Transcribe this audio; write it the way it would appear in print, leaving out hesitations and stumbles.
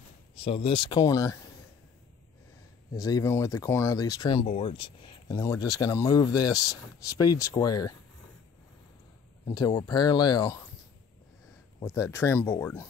So this corner is even with the corner of these trim boards. And then we're just going to move this speed square until we're parallel with that trim board.